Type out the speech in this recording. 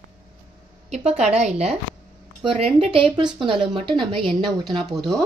இப்போ கடாயில் ஒரு 2 டேபிள் ஸ்பூன் அளவு மட்டும் நம்ம எண்ணெய் ஊற்றினா போதும்.